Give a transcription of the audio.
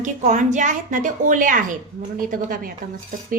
की कॉर्न जे आहेत ना ते ओले आहेत, म्हणून इथं बघा मी आता मस्त पीठ.